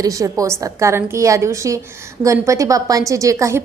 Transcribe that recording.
पोहोचतात, कारण की या दिवशी गणपती बाप्पांचे जे काही